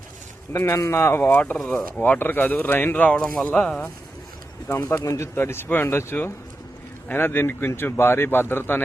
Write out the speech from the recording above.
అంటే నిన్న వాటర్ కాదు, రైన్ రావడం వల్ల ఇదంతా కొంచెం తడిసిపోయి ఉండొచ్చు. అయినా దీనికి కొంచెం భారీ భద్రత.